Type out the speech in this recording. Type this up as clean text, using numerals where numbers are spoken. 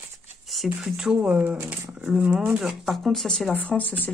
C'est plutôt le monde. Par contre, ça, c'est la France, ça, c'est